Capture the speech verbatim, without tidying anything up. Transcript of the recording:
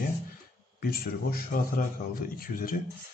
Bir sürü boş hatıra kaldı. iki üzeri.